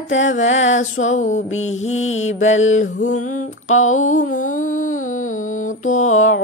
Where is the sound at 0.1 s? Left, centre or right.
Left.